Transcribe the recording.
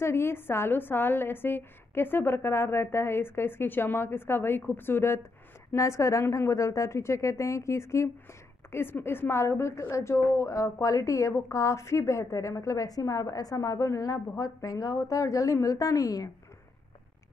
Sir ये सालों साल ऐसे कैसे बरकरार रहता है, इसकी चमक, इसका वही खूबसूरत, ना इसका रंग ढंग बदलता है। टीचर कहते हैं कि इस मार्बल जो क्वालिटी है वो काफ़ी बेहतर है, मतलब ऐसा मार्बल मिलना बहुत महंगा होता है और जल्दी मिलता नहीं है।